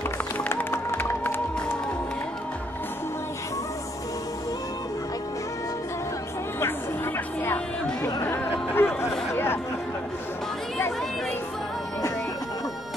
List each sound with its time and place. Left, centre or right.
0.5 s music: left
8.3 s a sound: left
9.3 s chatter: left